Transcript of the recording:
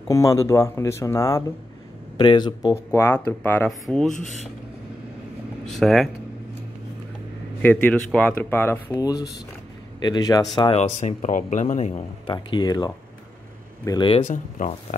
Comando do ar-condicionado preso por 4 parafusos, certo? Retira os 4 parafusos, ele já sai, ó, sem problema nenhum. Tá aqui ele, ó. Beleza? Pronto.